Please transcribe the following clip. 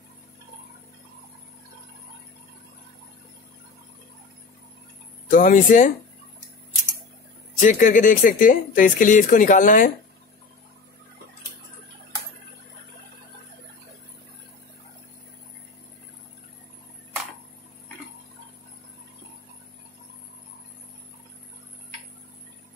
तो हम इसे चेक करके देख सकते हैं। तो इसके लिए इसको निकालना है।